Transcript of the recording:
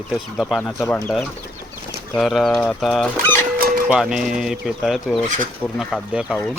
इथे सुद्धा पाण्याचा भांडा आहे. तर आता पाणी पित आहेत व्यवस्थित पूर्ण खाद्य खाऊन.